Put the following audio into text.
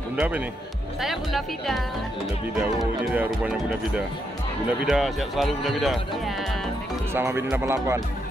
Bunda apa ini? Saya Bunda Vida. Bunda Vida, oh ini dia rupanya Bunda Vida. Bunda Vida, sehat selalu Bunda Vida. Ya. Bersama Bini 88.